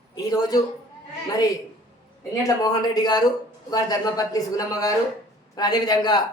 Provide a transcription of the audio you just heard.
ఈరోజు మరి వెన్నెట్ల మోహన్ రెడ్డి గారు, వారి ధర్మపత్ని సుగుణమ్మ గారు, అదేవిధంగా